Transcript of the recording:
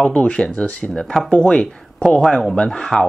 度选择性的，它不会破坏我们好。